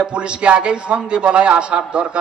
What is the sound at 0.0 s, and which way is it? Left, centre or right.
A man's voice, right.